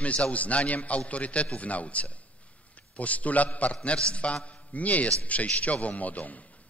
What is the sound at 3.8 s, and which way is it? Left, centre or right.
Speech, left.